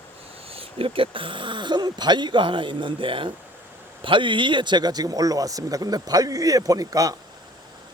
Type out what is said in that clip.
이렇게 큰 바위가 하나 있는데 바위 위에 제가 지금 올라왔습니다. 그런데 바위 위에 보니까